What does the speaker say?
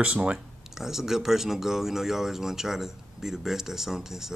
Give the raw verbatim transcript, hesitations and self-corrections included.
Personally. That's a good personal goal. You know, you always wanna try to be the best at something. So.